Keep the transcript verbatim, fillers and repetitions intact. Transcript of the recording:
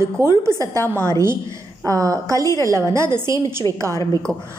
கொழுப்பு சத்தாக மாறி கல்லீரலில் வந்து அதை சேமித்து வைக்க ஆரம்பிக்கும்.